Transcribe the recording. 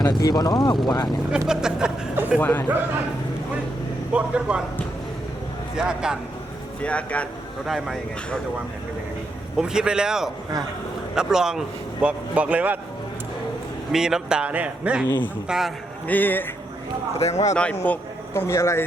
นาทีบ่เนาะกูว่าเนี่ยกูว่าเนี่ย บทกันก่อน เสียอาการ เสียอาการ เราได้มายังไง เราจะวางแผนกันยังไง ผมคิดไปแล้ว อ่ะ รับรองบอกเลยว่า มีน้ำตาแน่ เนี่ยน้ำตา มีแสดงว่า น้อยปุก ต้องมีอะไร